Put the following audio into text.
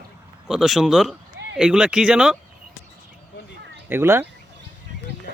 কত সুন্দর। এইগুলা কি যেন? এগুলা?